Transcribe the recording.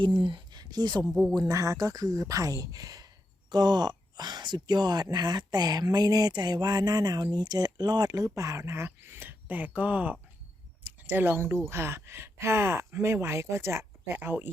ดินที่สมบูรณ์นะคะ ก็คือไผ่ ก็ สุดยอดนะคะ แต่ไม่แน่ใจว่าหน้าหนาวนี้จะรอดหรือเปล่านะคะ แต่ก็ จะลองดูค่ะ ถ้าไม่ไหวก็จะไปเอาอีก